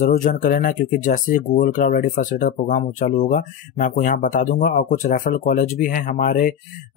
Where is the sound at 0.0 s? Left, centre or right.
Left.